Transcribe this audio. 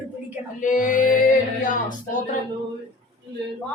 പിടിക്കണം. ഹല്ലേലൂയ. സ്തോത്രം.